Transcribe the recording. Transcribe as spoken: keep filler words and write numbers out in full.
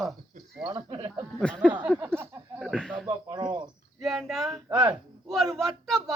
பணம். பணம். ஏண்டா, ஒரு வட்ட.